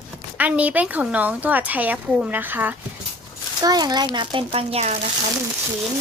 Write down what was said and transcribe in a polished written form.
อันนี้เป็นของน้องจังหวัดชัยภูมินะคะ ก็อย่างแรกนะเป็นปังยาวนะคะ1ชิ้น